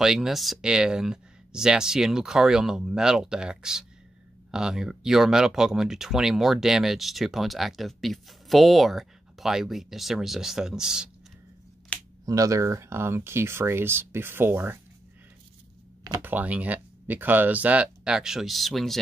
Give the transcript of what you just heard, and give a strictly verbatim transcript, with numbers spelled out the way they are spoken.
Playing this in Zacian Lucario Melmetal decks. Um, your, your metal Pokemon do twenty more damage to opponent's active before apply weakness and resistance. Another um, key phrase, before applying it, because that actually swings